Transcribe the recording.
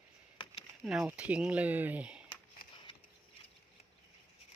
เน่าทิ้งเลย